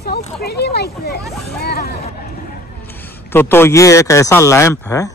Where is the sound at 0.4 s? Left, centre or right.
Left.